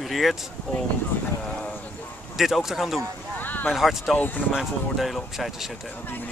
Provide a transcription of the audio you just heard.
Om dit ook te gaan doen. Mijn hart te openen, mijn vooroordelen opzij te zetten en op die manier.